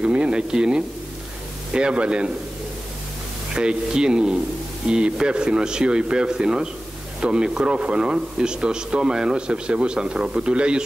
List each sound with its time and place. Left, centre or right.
0.0 s speech: centre
3.5 s a man's voice: centre